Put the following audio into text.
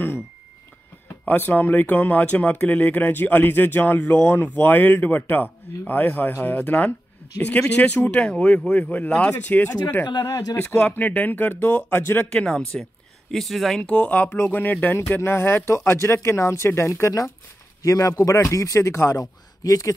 अस्सलाम वालेकुम, आज हम आपके लिए लेकर आए जी अलीज़े जान लॉन वाइल्ड दुपट्टा। आए हाय हाय अदनान, इसके भी 6 सूट हैं। ओए होए होए, लास्ट 6 सूट हैं। इसको आपने डन कर दो अजरक के नाम से। इस डिज़ाइन को आप लोगों ने डन करना है तो अजरक के नाम से डन करना। ये मैं आपको बड़ा डीप से दिखा रहा हूँ। ये इसके।